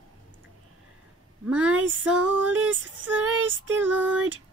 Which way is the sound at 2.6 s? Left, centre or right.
Centre.